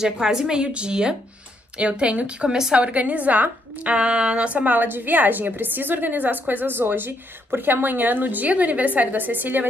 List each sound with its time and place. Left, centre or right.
0.0 s a woman's voice: centre
2.8 s a woman's voice: right
4.7 s a woman's voice: right